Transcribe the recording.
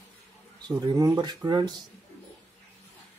So remember students,